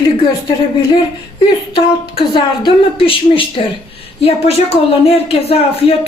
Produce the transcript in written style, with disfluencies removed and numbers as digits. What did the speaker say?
Gösterebilir. Üst alt kızardı mı pişmiştir. Yapacak olan herkese afiyet.